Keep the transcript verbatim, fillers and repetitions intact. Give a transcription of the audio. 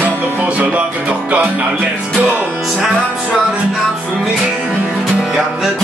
Handen voor zolang het nog kan, now let's go. Time's running out for me. Got the